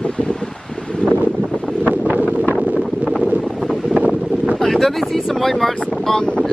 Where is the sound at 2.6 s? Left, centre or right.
Right.